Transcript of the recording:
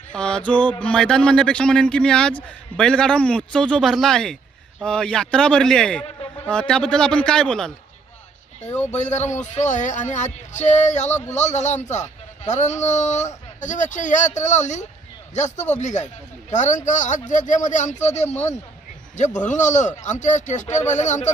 जो मैदान म्हणण्यापेक्षा म्हणेन की मी आज बैलगाडा महोत्सव जो भरला आहे, यात्रा भरली आहे, त्याबद्दल आपण काय बोलाल? तर ह्यो बैलगाडा महोत्सव आहे आणि आजचे याला गुलाल झाला आमचा, कारण त्याच्यापेक्षा या यात्रेला हल्ली जास्त पब्लिक आहे. कारण का आज ज्यामध्ये आमचं ते मन जे भरून आलं, आमच्या टेस्टर बैलाने आमचा.